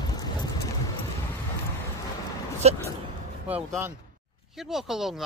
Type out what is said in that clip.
Sit. Well done. You could walk along.